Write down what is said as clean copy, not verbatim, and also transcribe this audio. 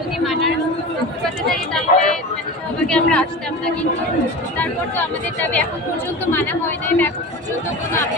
যদি মানার পক্ষপাতে থাকি তাহলে মানে শাহবাগে আমরা আসতাম না, কিন্তু তারপর তো আমাদের দাবি এখন পর্যন্ত মানা হয় নাই বা এখন পর্যন্ত কোনো।